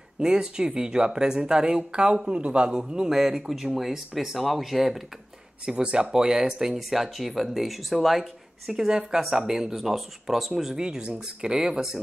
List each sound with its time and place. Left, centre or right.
0.2 s speech: centre
5.7 s speech: right
6.8 s speech: centre
8.7 s speech: centre
10.8 s speech: right